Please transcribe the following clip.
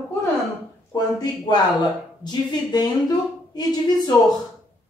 Procurando quando iguala dividendo e divisor.